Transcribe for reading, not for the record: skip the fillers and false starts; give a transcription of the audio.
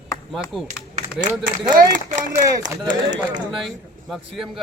మాకు రేవంత్ రెడ్డి గారు అండదండలు మాకు ఉన్నాయి. మాకు సీఎం.